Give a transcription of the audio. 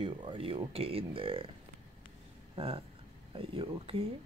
Are you okay in there? Huh? Are you okay?